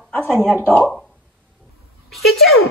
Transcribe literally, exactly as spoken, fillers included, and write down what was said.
朝になるとピカチュウ。